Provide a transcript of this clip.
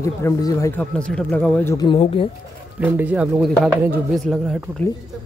प्रेम DJ भाई का अपना सेटअप लगा हुआ है जो कि महू के हैं। प्रेम डीजे आप लोगों को दिखा दे रहे हैं जो बेस लग रहा है टोटली।